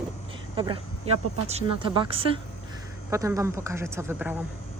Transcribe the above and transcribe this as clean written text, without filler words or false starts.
Dobra, ja popatrzę na te baksy, potem Wam pokażę, co wybrałam.